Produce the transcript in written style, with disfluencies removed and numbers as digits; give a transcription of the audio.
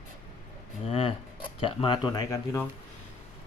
จะมาตัวไหนกันพี่น้อง